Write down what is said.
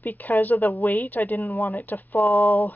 Because of the weight, I didn't want it to fall.